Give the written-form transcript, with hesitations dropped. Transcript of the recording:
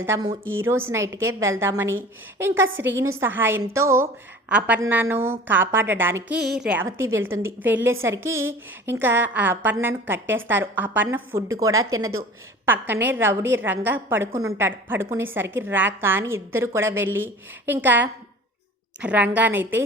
వెళ్దాము, ఈరోజు నైట్కే వెళ్దామని. ఇంకా శ్రీను సహాయంతో అపర్ణను కాపాడడానికి రేవతి వెళ్తుంది. వెళ్ళేసరికి ఇంకా ఆ అపర్ణను కట్టేస్తారు. అపర్ణ ఫుడ్ కూడా తినదు. పక్కనే రౌడీ రంగా పడుకుని ఉంటాడు. పడుకునేసరికి రా కానీ ఇద్దరు కూడా వెళ్ళి ఇంకా రంగానైతే.